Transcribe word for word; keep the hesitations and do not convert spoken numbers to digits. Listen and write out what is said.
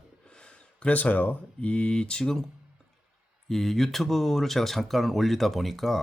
그래서요, 이 지금 이 유튜브를 제가 잠깐 올리다 보니까.